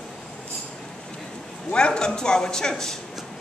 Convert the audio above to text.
Welcome to our church.